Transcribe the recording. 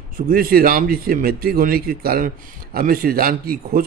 सुग्रीव श्री राम जी से मैत्री होने के कारण हमें श्री जानकी खोज।